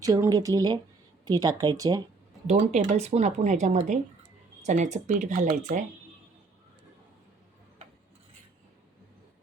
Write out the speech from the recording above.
चिरून घेतलेली आहे ती टाकायची आहे. 2 टेबलस्पून आपण ह्याच्यामध्ये चण्याचं पीठ घालायचं आहे.